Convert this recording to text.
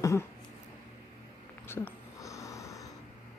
So.